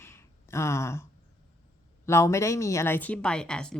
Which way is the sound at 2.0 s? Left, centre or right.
Centre.